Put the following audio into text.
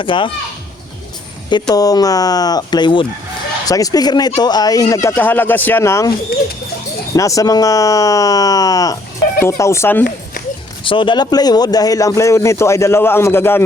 Saka itong plywood. So ang speaker na ito ay nagkakahalaga siya ng nasa mga 2,000. So dala plywood dahil ang plywood nito ay dalawa ang magagamit.